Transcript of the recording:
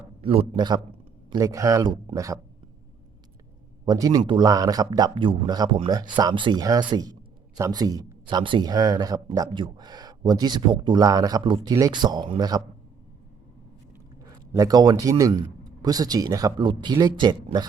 หลุดนะครับ เลข 5 หลุดนะครับ วันที่ 1 ตุลานะครับ ดับอยู่นะครับผมนะ 3 4 5 4 3 4 3 4 5 นะครับ ดับอยู่ วันที่ 16 ตุลานะครับ หลุดที่เลข 2 นะครับ แล้วก็วันที่ 1 พฤศจินะครับ หลุดที่เลข 7 นะ